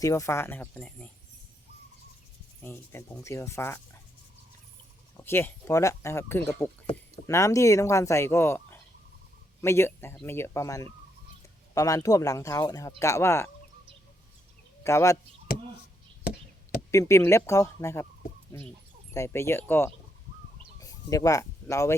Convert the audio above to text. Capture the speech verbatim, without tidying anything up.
สีฟ้าๆนะครับเนี่ยนี่ นี่เป็นผงสีฟ้า โอเค พอแล้วนะครับครึ่งกระปุก น้ำที่น้องควานใส่ก็ ไม่เยอะนะครับ ไม่เยอะประมาณ ประมาณท่วมหลังเท้านะครับ กะว่า กะว่า ปิมปิมเล็บเขานะครับ อืมใส่ไปเยอะก็ เรียกว่าเราเอาไว้